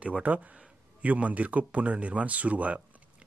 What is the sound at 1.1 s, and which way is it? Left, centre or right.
Speech, right.